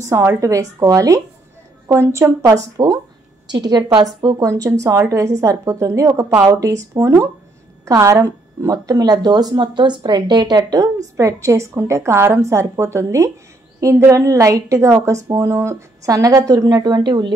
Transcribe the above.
Salt వేసుకోవాలి. కొంచెం పసుపు, చిటికెడు పసుపు, కొంచెం సాల్ట్ వేసి సరిపోతుంది. ఒక పావు టీ స్పూను కారం. మొత్తం ఇలా దోశ మొత్తం స్ప్రెడ్ అయ్యేటట్టు స్ప్రెడ్ చేసుకుంటే కారం సరిపోతుంది. ఇందులోని లైట్గా ఒక స్పూను సన్నగా తురిమినటువంటి.